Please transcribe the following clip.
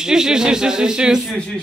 Shoes, shoes, shoes, shoes, shoes.